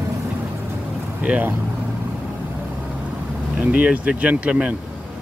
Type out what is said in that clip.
Yeah. And here is the gentleman.